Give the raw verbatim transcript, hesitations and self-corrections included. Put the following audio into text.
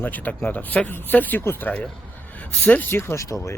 Значить, так надо. Все, все всіх устраює. Все всіх влаштовує.